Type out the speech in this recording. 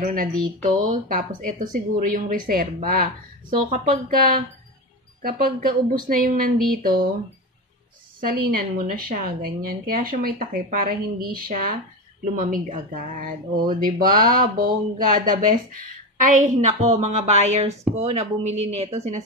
Na dito. Tapos, ito siguro yung reserba. So, kapag ka ubos na yung nandito, salinan mo na siya, ganyan. Kaya siya may takip para hindi siya lumamig agad. O, 'di ba? Bongga, the best. Ay, nako, mga buyers ko na bumili nito,